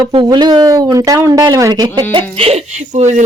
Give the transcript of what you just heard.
పువ్వులు ఉంటా ఉండాలి మనకి పూజలు.